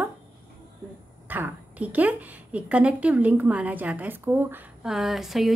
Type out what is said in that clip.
था, ठीक है। एक कनेक्टिव लिंक माना जाता है इसको। संयोजक।